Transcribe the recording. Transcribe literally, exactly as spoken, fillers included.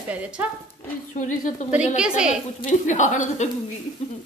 प्यारे। अच्छा इस छुरी से तो मुझे लगता है तरीके से। मैं कुछ भी नहीं काट सकूंगी।